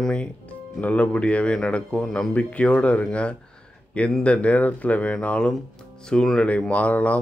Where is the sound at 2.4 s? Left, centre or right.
Left.